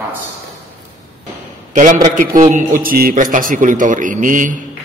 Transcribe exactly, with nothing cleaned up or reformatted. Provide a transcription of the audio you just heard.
Dalam praktikum uji prestasi cooling tower ini,